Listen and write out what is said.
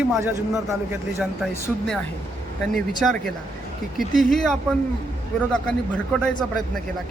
माझ्या जुन्नर तालुक्यातली जनता ही सुज्ञ आहे. त्यांनी विचार केला की कितीही आपण विरोधकांनी भरकटायचा प्रयत्न केला.